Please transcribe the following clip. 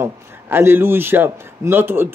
Alléluia. Notre